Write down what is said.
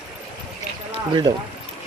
Buldaw.